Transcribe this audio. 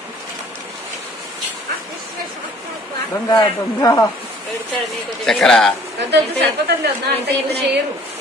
దొంగ దొంగ. చక్కెర. చేయరు.